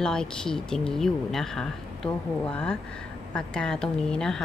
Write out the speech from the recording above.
รอยขีดอย่างนี้อยู่นะคะ ตัวหัว ปากกาตรงนี้นะคะ